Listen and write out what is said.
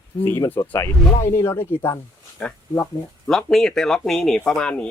สีมันสดใส ไร่นี่เราได้กี่ตัน นะ ล็อกเนี้ย ล็อกนี้แต่ล็อกนี้นี่ประมาณนี้